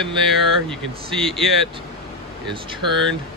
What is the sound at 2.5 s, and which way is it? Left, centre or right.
Speech, centre.